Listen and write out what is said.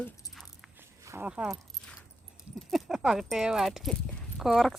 ఆహా, ఒకటే వాటికి కూరకు.